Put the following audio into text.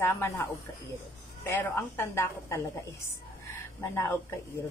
Manaog Kairog. Pero ang tanda ko talaga is Manaog Kairog.